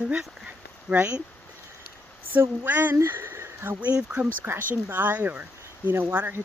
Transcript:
The river, right? So when a wave comes crashing by, or, you know, water hits